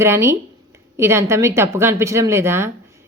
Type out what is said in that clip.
Granny, ఇదంతా మీకు తప్పుగా అనిపించడం లేదా?